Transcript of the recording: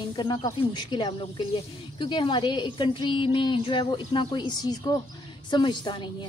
करना काफ़ी मुश्किल है हम लोगों के लिए, क्योंकि हमारे कंट्री में जो है वो इतना कोई इस चीज़ को समझता नहीं है।